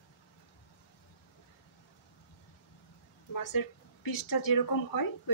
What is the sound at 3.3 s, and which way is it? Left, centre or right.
Speech, left.